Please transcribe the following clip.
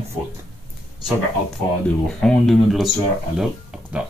Foot. 7 أطفال يروحون للمدرسة على الأقدام.